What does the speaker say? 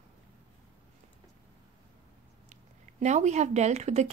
Now we have dealt with the